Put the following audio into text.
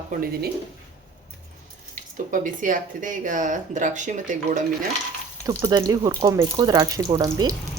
ಹಾಕ್ಕೊಂಡಿದ್ದೀನಿ. ತುಪ್ಪ ಬಿಸಿ ಆಗ್ತಿದೆ. ಈಗ ದ್ರಾಕ್ಷಿ ಮತ್ತು ಗೋಡಂಬಿನ ತುಪ್ಪದಲ್ಲಿ ಹುರ್ಕೊಬೇಕು, ದ್ರಾಕ್ಷಿ ಗೋಡಂಬಿ.